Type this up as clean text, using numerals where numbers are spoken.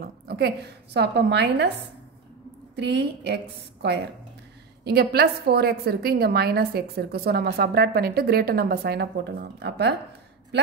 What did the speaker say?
Okay, so அப்போ -3x square, இங்கே plus 4x இருக்குது, இங்கே மைனஸ் எக்ஸ் இருக்குது. ஸோ நம்ம சப்ராக்ட் பண்ணிவிட்டு கிரேட்டர் நம்பர் சைனாக போட்டலாம். அப்போ.